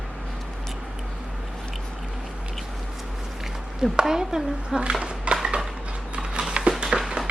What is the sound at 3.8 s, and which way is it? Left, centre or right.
A woman's voice, centre.